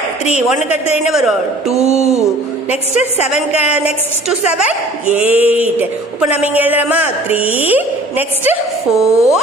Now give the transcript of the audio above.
3. 1க்கு அடுத்து என்ன வரும்? 2. Next 7, next to 7 8. இப்போ நம்ம இங்க எழுதலாமா? 3, நெக்ஸ்ட் 4.